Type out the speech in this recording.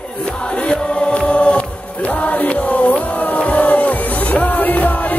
Radio, Radio, Radio.